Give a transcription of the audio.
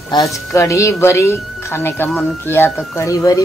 आज कढ़ी बरी खाने का मन किया तो कढ़ी बरी।